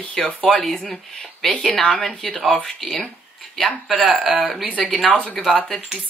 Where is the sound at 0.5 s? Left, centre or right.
Centre.